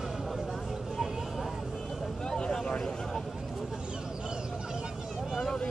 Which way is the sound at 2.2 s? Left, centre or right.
Centre.